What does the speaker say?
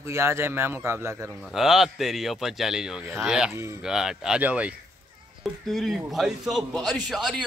कोई आ जाए, मैं मुकाबला करूंगा। हाँ तेरी ओपन चैलेंज हो गया। हाँ जी। आ जाओ भाई। तेरी भाई साहब बारिश आ रही है।